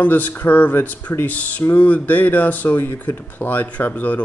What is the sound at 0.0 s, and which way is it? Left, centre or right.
Speech, left.